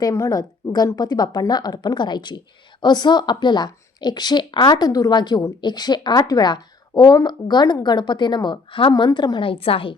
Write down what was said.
ते म्हणत गणपती बाप्पांना अर्पण करायची. असं आपल्याला 108 दुर्वा घेऊन 108 वेळा ओम गण गणपते नम हा मंत्र म्हणायचा आहे.